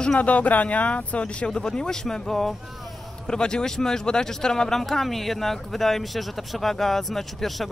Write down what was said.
Drużyna do ogrania, co dzisiaj udowodniłyśmy, bo prowadziłyśmy już bodajże 4 bramkami, jednak wydaje mi się, że ta przewaga z meczu pierwszego